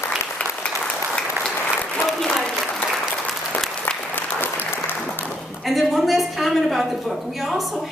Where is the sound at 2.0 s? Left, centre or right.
Centre.